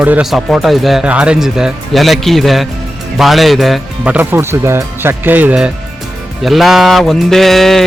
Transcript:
ನೋಡಿದ್ರೆ ಸಪೋಟ ಇದೆ, ಆರೆಂಜ್ ಇದೆ, ಏಲಕ್ಕಿ ಇದೆ, ಬಾಳೆ ಇದೆ, ಬಟರ್ ಫ್ರೂಟ್ಸ್ ಇದೆ, ಚಕ್ಕೆ ಇದೆ, ಎಲ್ಲ ಒಂದೇ.